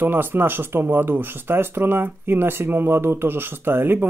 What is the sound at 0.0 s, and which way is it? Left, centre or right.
Speech, right.